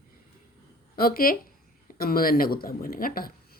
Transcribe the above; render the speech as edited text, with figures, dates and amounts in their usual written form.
Okay, അമ്മ തന്നെ കുത്താൻ പോനെ കേട്ടോ.